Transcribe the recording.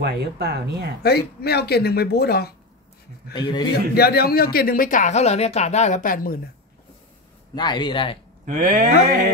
ไหวหรือเปล่าเนี่ย เฮ้ยไม่เอาเกรดหนึ่งไปบูธเหรอ ตีเลยพี่ เดี๋ยวมึงเอาเกรดหนึ่งไปกาเขาเหรอเนี่ยกาได้แล้ว80,000 ได้พี่ได้ เฮ้ย